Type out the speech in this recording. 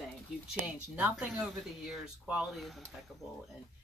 You've changed nothing over the years. Quality is impeccable, and